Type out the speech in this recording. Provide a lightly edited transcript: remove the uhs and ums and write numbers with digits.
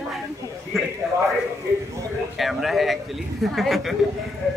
Camera है actually.